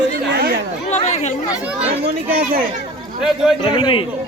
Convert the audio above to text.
মনিকা আছে। তোরা খেলবি?